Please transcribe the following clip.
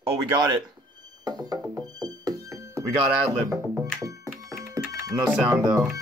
Oh, we got it. We got AdLib. No sound though.